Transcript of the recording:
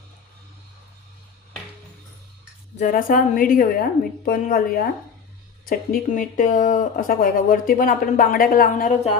जरासा मीठ घेऊया, मीठ पण घालूया. चटणीक मीठ असा काय का वरती पण आपण बांगड्याक लावणारच.